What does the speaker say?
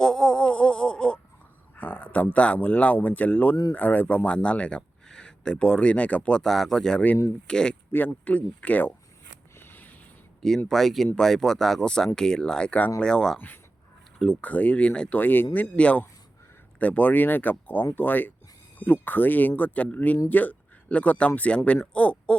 โอ้โอ้โอ้โอ้โอ้ ทำท่าเหมือนเหล้ามันจะล้นอะไรประมาณนั้นเลยครับ แต่พอรินให้กับพ่อตาก็จะรินแก้เพียงครึ่งแก้ว กินไปกินไปพ่อตาก็สังเกตหลายครั้งแล้วอ่ะ ลูกเขยรินให้ตัวเองนิดเดียว แต่พอรินให้กับของตัว ลูกเขยเองก็จะรินเยอะ แล้วก็ทำเสียงเป็นโอ้โอ้